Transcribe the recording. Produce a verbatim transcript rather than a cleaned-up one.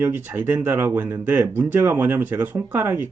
잘 된다라고 했는데 문제가 뭐냐면 제가 손가락이